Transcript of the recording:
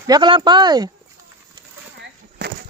เดี๋ยวกำลังไป